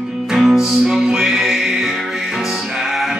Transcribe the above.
Somewhere inside.